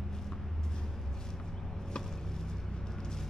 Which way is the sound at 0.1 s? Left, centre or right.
Centre.